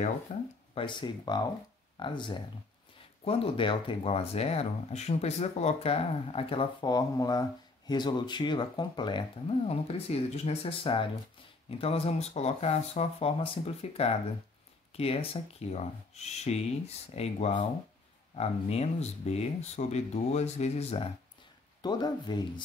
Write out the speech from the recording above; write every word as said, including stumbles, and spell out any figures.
Delta vai ser igual a zero. Quando o delta é igual a zero, a gente não precisa colocar aquela fórmula resolutiva completa. Não, não precisa, é desnecessário. Então, nós vamos colocar só a forma simplificada, que é essa aqui, ó. X é igual a menos b sobre duas vezes a. Toda vez